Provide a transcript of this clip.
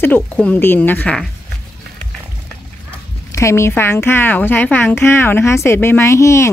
สดุคลุมดินนะคะ ใครมีฟางข้าวก็ใช้ฟางข้าวนะคะ เศษใบไม้แห้ง